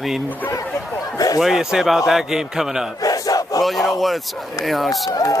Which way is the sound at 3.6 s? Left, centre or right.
Centre.